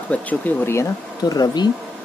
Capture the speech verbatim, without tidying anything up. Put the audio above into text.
बच्चों की हो रही है ना, तो रवि।